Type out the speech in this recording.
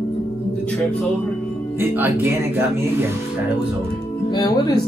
The trip's over? Again, it got me again. That it was over. Man, what is